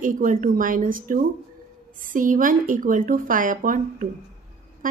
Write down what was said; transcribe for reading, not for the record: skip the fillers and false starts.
Equal to minus 2, c1 equal to 5 upon 2.